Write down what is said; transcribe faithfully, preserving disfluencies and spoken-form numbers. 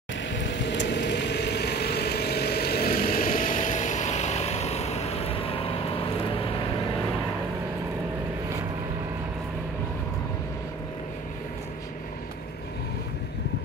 (no speech)